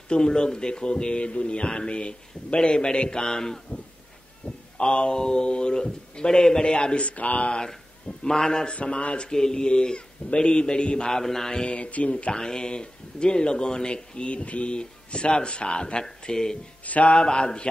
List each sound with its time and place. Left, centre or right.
0.1 s speech: left
4.7 s speech: left
6.6 s speech: left
7.0 s speech: left
8.2 s speech: centre
8.8 s speech: left
9.3 s speech: left
11.1 s music: centre
11.6 s speech: left
12.3 s speech: left
14.3 s speech: left
14.7 s speech: left
16.8 s mantra: left
17.1 s speech: left